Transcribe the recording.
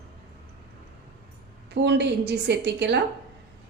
பூண்டு இஞ்சி சேர்த்திக்கலாம்.